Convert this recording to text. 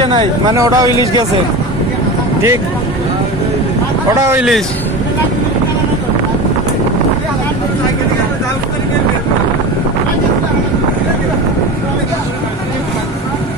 নাই, মানে ওটাও ইলিশ গেছে, ঠিক ওটাও ইলিশ।